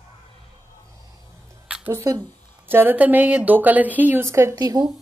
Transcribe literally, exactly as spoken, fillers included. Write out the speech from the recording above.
दोस्तों ज़्यादातर मैं ये दो कलर ही यूज़ करती हूँ।